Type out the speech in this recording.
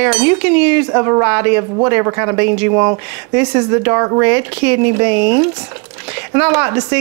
And you can use a variety of whatever kind of beans you want. This is the dark red kidney beans. And I like to see